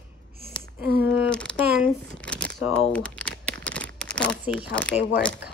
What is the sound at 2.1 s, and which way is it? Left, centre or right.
Shuffling cards, centre.